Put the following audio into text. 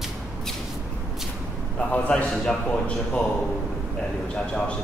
然后在新加坡之后，刘家教是。